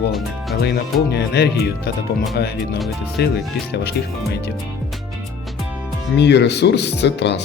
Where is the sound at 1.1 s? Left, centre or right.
Left.